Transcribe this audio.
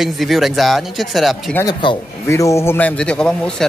Review đánh giá những chiếc xe đạp chính hãng nhập khẩu. Video hôm nay em giới thiệu các bác mẫu xe.